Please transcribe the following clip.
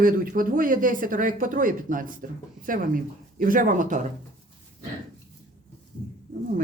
Ведуть по двоє 10, а як по троє 15. Це вам і вже вам отара. Ну, ми